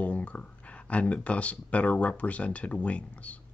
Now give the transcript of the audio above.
Longer, and thus better represented wings.